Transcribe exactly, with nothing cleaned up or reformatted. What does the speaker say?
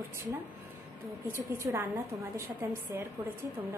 করছিলাম। তো কিছু কিছু রান্না তোমাদের সাথে আমি শেয়ার করেছি, তোমরা।